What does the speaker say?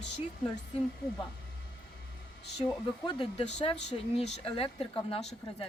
0,6-0,7 куба, що виходить дешевше, ніж електрика в наших розетках.